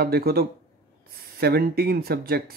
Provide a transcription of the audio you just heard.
आप देखो तो 17 सब्जेक्ट्स।